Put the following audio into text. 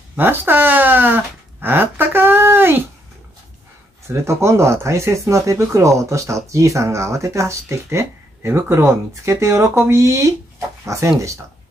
ました。あったかい。すると今度は大切な手袋を落としたおじいさんが慌てて走ってきて、手袋を見つけて喜びませんでした。